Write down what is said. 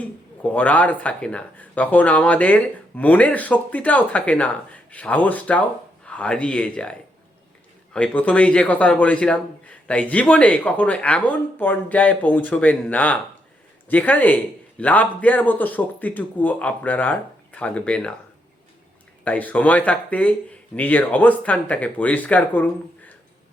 করার থাকে না, তখন আমাদের মনের শক্তিটাও থাকে না, সাহসটাও হারিয়ে যায়। আমি প্রথমেই যে কথা বলেছিলাম, তাই জীবনে কখনো এমন পর্যায়ে পৌঁছবেন না যেখানে লাভ দেওয়ার মতো শক্তিটুকু আপনার আর থাকবে না। তাই সময় থাকতে নিজের অবস্থানটাকে পরিষ্কার করুন।